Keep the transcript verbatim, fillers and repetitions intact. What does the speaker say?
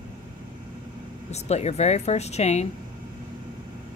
You split your very first chain.